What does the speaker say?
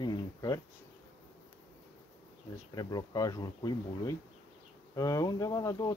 În cărți despre blocajul cuibului, undeva la două.